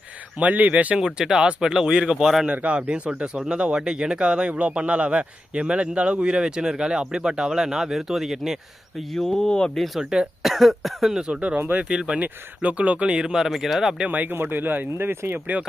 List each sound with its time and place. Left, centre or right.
0.3 s speech: right
0.9 s speech: centre
2.6 s speech: right; by 8.5 s centre
9.1 s speech: centre
9.5 s speech: centre
9.7 s cough: centre
10.0 s speech: centre
10.5 s cough: centre
11.1 s speech: centre
11.3 s speech: right
11.9 s speech: centre
12.2 s speech: right; by 13.9 s centre
14.1 s speech: right